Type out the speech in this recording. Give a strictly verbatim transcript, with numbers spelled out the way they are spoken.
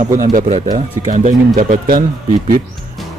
Pun Anda berada, jika Anda ingin mendapatkan bibit.